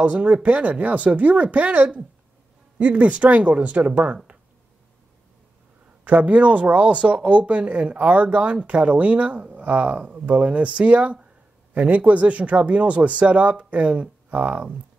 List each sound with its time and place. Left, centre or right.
0.0 s speech: right
6.0 s speech: right